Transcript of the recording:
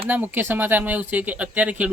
આજના મુખ્ય સમાચારમાં એવું છે કે અત્યારે ખેડૂત.